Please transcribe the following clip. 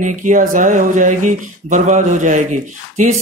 नेकियां ज़ाया हो जाएगी, बर्बाद हो जाएगी।